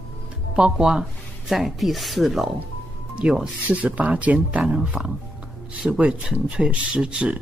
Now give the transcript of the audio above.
包括在第四楼有48间单人房是为纯粹失智。